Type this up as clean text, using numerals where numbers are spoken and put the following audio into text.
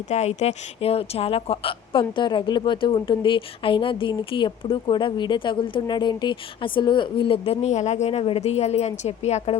అయితే చాలా కోపంతో రగిలిపోతూ ఉంటుంది. అయినా దీనికి ఎప్పుడు కూడా వీడే తగులుతున్నాడేంటి, అసలు వీళ్ళిద్దరిని ఎలాగైనా విడదీయాలి అని చెప్పి అక్కడ.